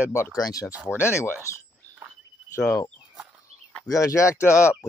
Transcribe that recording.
Bought the crank sensor for it anyways. So we got it jacked up.